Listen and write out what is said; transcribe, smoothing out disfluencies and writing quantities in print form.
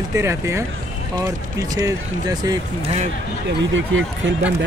खेलते रहते हैं। और पीछे जैसे है अभी देखिए खेल बंद है।